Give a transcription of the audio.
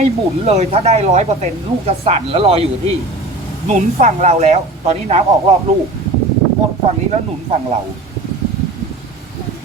หมุนเลยถ้าได้100%ลูกจะสั่นแล้วลอยอยู่ที่ หนุนฝั่งเราแล้ว ตอนนี้น้ำออกรอบลูก กดฝั่งนี้แล้วหนุนฝั่งเรา